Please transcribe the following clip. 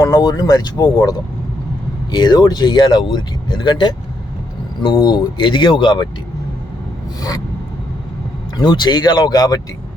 ఉన్న ఊరిని మర్చిపోకూడదు. ఏదో ఒకటి చెయ్యాలి ఆ ఊరికి, ఎందుకంటే నువ్వు ఎదిగేవు కాబట్టి, నువ్వు చేయగలవు కాబట్టి.